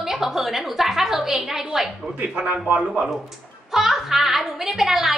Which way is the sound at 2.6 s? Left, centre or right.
Right.